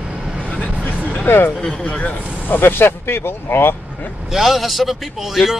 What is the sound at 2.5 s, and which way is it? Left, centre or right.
Speech, left.